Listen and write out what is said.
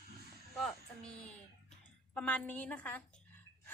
ก็จะมีประมาณนี้นะคะ